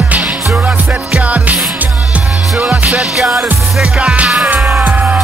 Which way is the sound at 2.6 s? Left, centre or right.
Right.